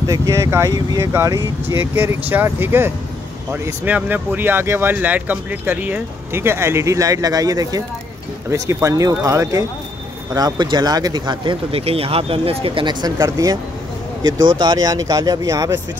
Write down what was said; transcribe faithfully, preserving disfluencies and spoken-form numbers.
देखिए एक आई हुई है गाड़ी जेके रिक्शा, ठीक है, और इसमें हमने पूरी आगे वाली लाइट कंप्लीट करी है, ठीक है, एलईडी लाइट लगाई है। देखिए अब इसकी पन्नी उखाड़ के और आपको जला के दिखाते हैं। तो देखिए यहाँ पे हमने इसके कनेक्शन कर दिए हैं, ये दो तार यहाँ निकाले, अभी यहाँ पे स्विच।